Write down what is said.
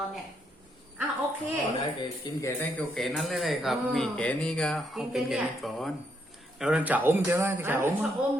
เนี่ย อ่ะโอเค ได้แกกินแกได้แกนั้นเลยครับ มีแกนี่ก็เอากินแกนี้ก่อน แล้วนั่นจะอมใช่ไหมจะอม ชะอม